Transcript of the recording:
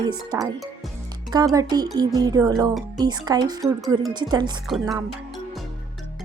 ఇస్తాయి. కాబట్టి ఈ వీడియోలో ఈ స్కై ఫ్రూట్ గురించి తెలుసుకుందాం.